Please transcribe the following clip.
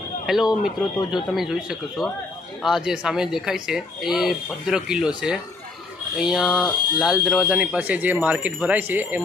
Hello મિત્રો, તો જો તમે જોઈ શકો છો, આ જે સામે દેખાય છે એ ભદ્ર કિલ્લો છે. અહીંયા લાલ દરવાજાની પાસે જે માર્કેટ ભરાય છે. એમાં.